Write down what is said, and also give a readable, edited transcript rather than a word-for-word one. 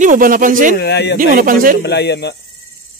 Di mo ba napansin? Di mo napansin? Malaya na.